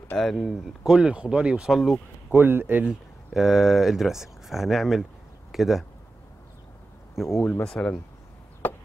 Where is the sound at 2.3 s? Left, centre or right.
Right.